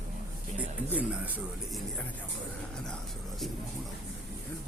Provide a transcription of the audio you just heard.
ပင့်လာဆိုတော့လေ အေးလေ အဲ့ဒါကြောင့် အဲ့ဒါဆိုတော့ မဟုတ်တော့ဘူး။